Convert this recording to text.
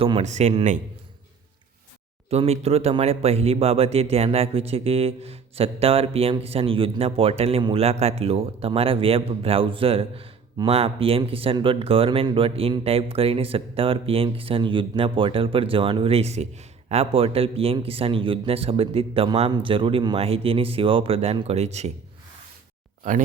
તો મળશે નહીં. તો મિત્રો, તમારે પહેલી બાબત એ ધ્યાન રાખવી છે કે સત્તાવાર પીએમ કિસાન યોજના પોર્ટલની મુલાકાત લો. તમારા વેબ બ્રાઉઝરમાં pmkisan.government.in type કરીને સત્તાવાર પીએમ કિસાન યોજના પોર્ટલ પર જવાનું રહેશે. આ પોર્ટલ પીએમ કિસાન યોજના સંબંધિત તમામ જરૂરી માહિતી અને સેવાઓ પ્રદાન કરે છે. અને